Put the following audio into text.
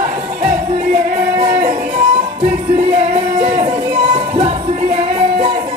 X3에 빅3에 락3에.